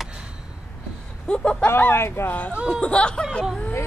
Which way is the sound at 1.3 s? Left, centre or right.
Centre.